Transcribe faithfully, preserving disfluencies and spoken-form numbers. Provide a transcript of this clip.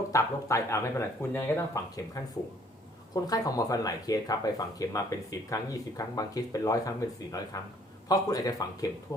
ตับโรคไตอ่าไม่เป็นไรคุณยังไงก็ต้องฝังเข็มขั้นสูง คนไข้ของหมอซันหลายเคสครับไปฝังเข็มมาเป็นสิบครั้งยี่สิบครั้งบางเคสเป็นร้อยครั้งเป็นสี่ร้อยครั้งเพราะคุณอาจจะฝังเข็มทั่ว